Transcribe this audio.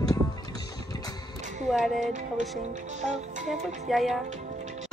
Who added publishing of pamphlets? Yeah.